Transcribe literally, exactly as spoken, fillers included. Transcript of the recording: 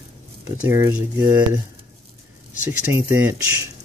But there is a good sixteenth inch.